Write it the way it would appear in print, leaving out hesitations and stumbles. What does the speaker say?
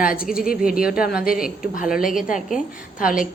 আজকে যদি ভিডিওটা আপনাদের একটু ভালো লেগে থাকে তাহলে।